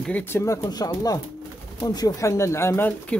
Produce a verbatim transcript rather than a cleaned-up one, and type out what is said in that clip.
قريت تماك وان شاء الله ونمشيو بحالنا للعمل. كيف.